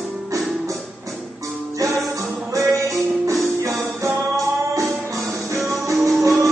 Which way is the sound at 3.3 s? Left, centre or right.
Right.